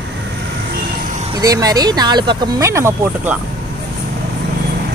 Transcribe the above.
இதே மாதிரி 4 பக்கமுமே நம்ம போட்டுக்கலாம்.